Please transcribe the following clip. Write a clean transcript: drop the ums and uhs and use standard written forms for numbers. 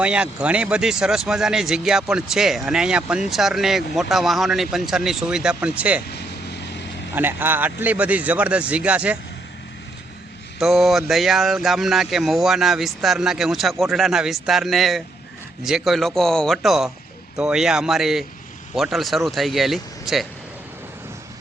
અહીંયા ઘણી બધી સરસ મજાની જગ્યા પણ છે અને અહીંયા પંચરને મોટા વાહનોની પંચરની સુવિધા પણ છે. અને આ આટલી બધી જબરદસ્ત જગ્યા છે. તો દયાળ ગામના કે મહુવાના વિસ્તારના કે ઊંચા કોટડાના વિસ્તારને જે કોઈ લોકો વટો તો અહીંયા અમારી હોટલ શરૂ થઈ ગયેલી છે.